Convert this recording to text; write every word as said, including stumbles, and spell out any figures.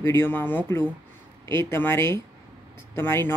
વિડીયોમાં મોકલું એ તમારે તમારી.